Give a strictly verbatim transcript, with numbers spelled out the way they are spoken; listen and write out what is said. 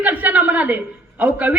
कलशांना म्हणाले, अहो कवी.